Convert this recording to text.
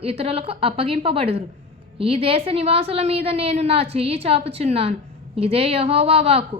ఇతరులకు అప్పగింపబడుదురు. ఈ దేశ నివాసుల మీద నేను నా చెయ్యి చాపుచున్నాను. ఇదే యెహోవా వాక్కు.